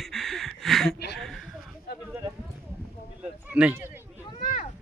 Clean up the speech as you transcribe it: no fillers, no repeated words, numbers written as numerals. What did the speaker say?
नहीं।